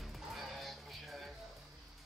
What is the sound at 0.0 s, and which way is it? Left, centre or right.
Music, centre.